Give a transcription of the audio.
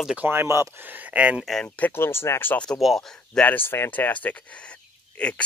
To climb up and pick little snacks off the wall. That is fantastic.